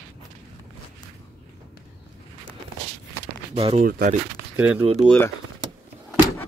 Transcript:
Baru tarik. Kena dua-dua lah.